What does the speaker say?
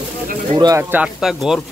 পুরা চারটা ঘর।